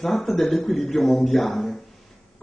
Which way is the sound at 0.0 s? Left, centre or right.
Centre.